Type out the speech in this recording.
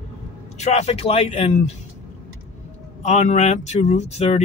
Traffic light and on-ramp to Route 30.